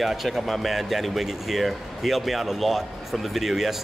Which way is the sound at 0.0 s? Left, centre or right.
Centre.